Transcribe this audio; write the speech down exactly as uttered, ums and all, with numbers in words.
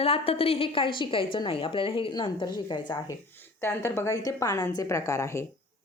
आता तरी हे काही शिकायचं नाही, आपल्याला हे नंतर शिकायचं आहे. त्यानंतर बघा, इथे पानांचे प्रकार आहे.